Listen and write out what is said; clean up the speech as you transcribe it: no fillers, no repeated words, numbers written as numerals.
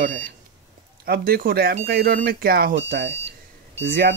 है। अब देखो रैम का एरर में क्या होता है, ज़्यादा।